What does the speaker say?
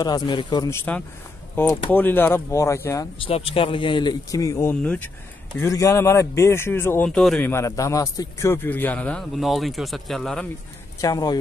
Razmeri ko'rinishdan. Xo'p, polilari bor ekan. Ishlab chiqarilgan yili 2013. Yurgani mana 514 ming, mana Damasni ko'p yurganidan. Bundan oldin ko'rsatganlarim kamroq.